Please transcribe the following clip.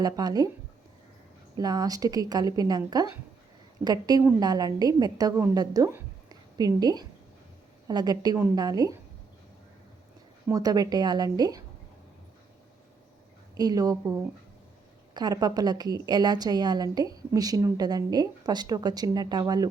కలపాలి. లాస్ట్కి కలిపినాక గట్టిగా ఉండాలండి, మెత్తగా ఉండద్దు పిండి, అలా గట్టిగా ఉండాలి. మూత పెట్టేయాలండి. ఈలోపు కారపప్పులకి ఎలా చేయాలంటే మిషన్ ఉంటుందండి. ఫస్ట్ ఒక చిన్న టవలు.